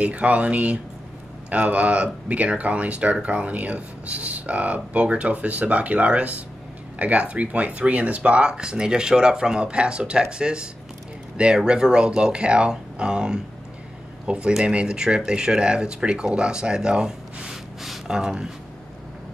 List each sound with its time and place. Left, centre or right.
0.0 s speech: right